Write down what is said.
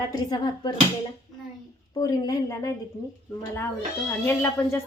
रात्रीचा भात परतलेला. नाही. पोरींला ह्यांना नाही देत मी, मला आवडतो आणि ह्यांना पण जास्त.